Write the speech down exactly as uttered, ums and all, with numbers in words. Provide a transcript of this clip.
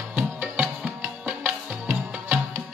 (no speech)